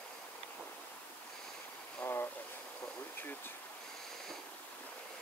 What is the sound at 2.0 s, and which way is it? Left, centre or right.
Vehicle, left.